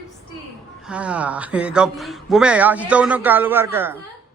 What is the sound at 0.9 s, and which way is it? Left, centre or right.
A man's voice, centre.